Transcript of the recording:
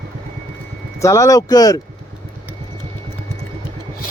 चला लवकर.